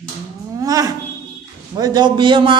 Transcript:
មកមើលយកបៀមក។